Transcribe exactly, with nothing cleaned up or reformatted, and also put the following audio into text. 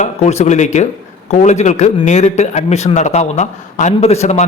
കോഴ്സുകളിലേക്ക് കോളേജുകൾക്ക് നേരിട്ട് അഡ്മിഷൻ നടത്താവുന്ന അൻപത് ശതമാനം.